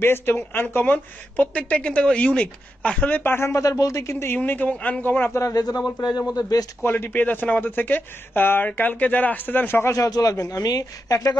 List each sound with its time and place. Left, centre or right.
0.0 s a woman's voice: left
3.3 s speech: left
4.5 s a woman's voice: left
5.5 s a man's voice: left
6.9 s a woman's voice: left
9.9 s speech: left